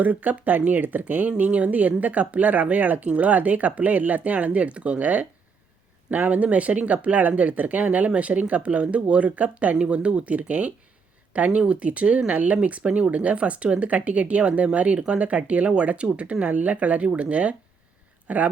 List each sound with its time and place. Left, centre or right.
0.0 s speech: right
1.4 s speech: right
9.7 s speech: right